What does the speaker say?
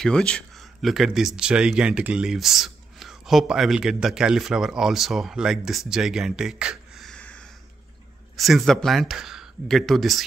Huge. Look at these gigantic leaves. Hope I will get the cauliflower also like this gigantic. Since the plant get to this